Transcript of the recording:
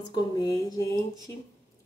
Vamos comer, gente.